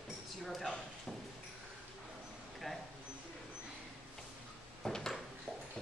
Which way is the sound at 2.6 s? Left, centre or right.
Centre.